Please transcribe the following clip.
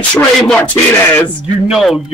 Trey Martinez! You know.